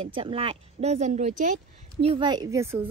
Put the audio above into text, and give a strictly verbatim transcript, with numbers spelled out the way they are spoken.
Chậm lại, đơ dần rồi chết. Như vậy, việc sử